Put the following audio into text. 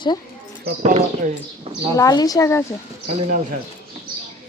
সব লালি শাক আছে, খালি লাল শাক।